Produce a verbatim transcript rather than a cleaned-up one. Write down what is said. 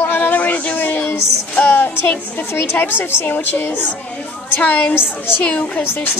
Another way to do it is uh, take the three types of sandwiches times two, because there's